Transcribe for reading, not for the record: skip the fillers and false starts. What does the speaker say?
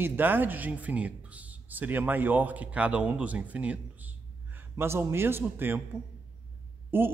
Infinidade de infinitos seria maior que cada um dos infinitos, mas ao mesmo tempo o